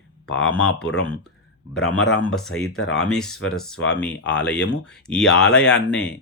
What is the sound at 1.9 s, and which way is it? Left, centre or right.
Speech, left.